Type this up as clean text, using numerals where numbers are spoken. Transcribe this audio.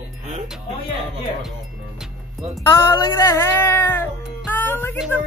Oh, yeah, yeah. Oh, look at the hair. Oh, look at the